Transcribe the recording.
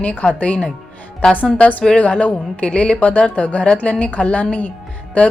खातही नाही. तासनतास वेळ घालवून केलेले पदार्थ घरातल्यांनी खाल्ला नाही तर.